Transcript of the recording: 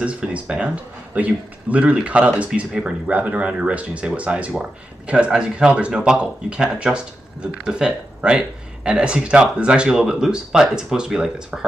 For these band, like you literally cut out this piece of paper and you wrap it around your wrist and you say what size you are. Because as you can tell, there's no buckle. You can't adjust the fit, right? And as you can tell, this is actually a little bit loose, but it's supposed to be like this for